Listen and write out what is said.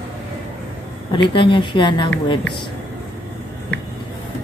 Palitan niya siya ng webs.